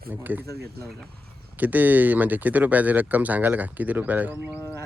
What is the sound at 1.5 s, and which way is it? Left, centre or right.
Speech, centre.